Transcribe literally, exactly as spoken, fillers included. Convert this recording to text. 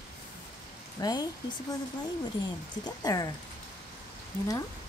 Right? You're supposed to play with him together. You know?